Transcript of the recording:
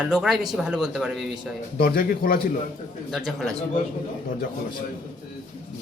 লোকরাই বেশি ভালো বলতে পারবে এই বিষয়ে। দরজা কি খোলা ছিল? দরজা খোলা ছিল। দরজা খোলা ছিল।